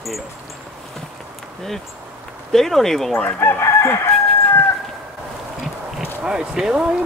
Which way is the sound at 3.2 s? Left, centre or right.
Left.